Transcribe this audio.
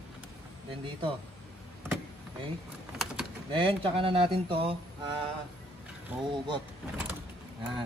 Then dito. Okay. Then tsaka na natin to mahuhugot. Yan.